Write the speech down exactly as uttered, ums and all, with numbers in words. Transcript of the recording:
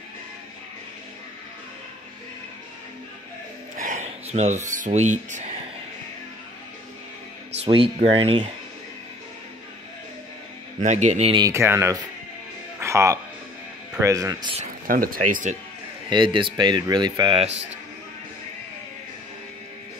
Smells sweet. Sweet, grainy. I'm not getting any kind of hop presence. Time to taste it. Head dissipated really fast.